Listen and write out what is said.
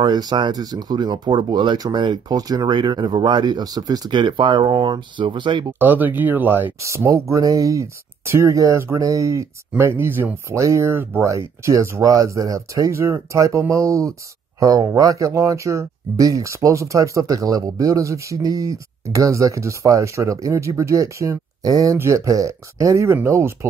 scientists, including a portable electromagnetic pulse generator and a variety of sophisticated firearms, Silver Sable. Other gear like smoke grenades, tear gas grenades, magnesium flares, bright. She has rods that have taser type of modes, her own rocket launcher, big explosive type stuff that can level buildings if she needs, guns that can just fire straight up energy projection, and jetpacks, and even nose plugs.